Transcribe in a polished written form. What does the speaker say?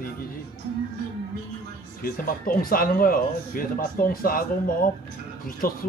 이기지. 뒤에서 막 똥 싸는 거예요. 뒤에서 막 똥 싸고 뭐 부스터 쓰고.